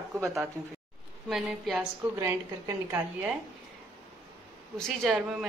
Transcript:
आपको बताती हूँ। फिर मैंने प्याज को ग्राइंड कर कर निकाल लिया है। उसी जार में।